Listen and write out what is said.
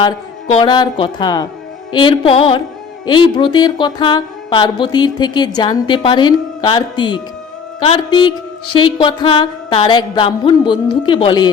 করার কথা। এরপর এই ব্রতের কথা পার্বতীর থেকে জানতে পারেন কার্তিক। কার্তিক সেই কথা তার এক ব্রাহ্মণ বন্ধুকে বলেন।